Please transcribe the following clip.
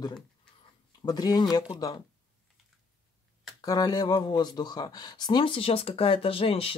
Бодрее некуда. Королева воздуха. С ним сейчас какая-то женщина.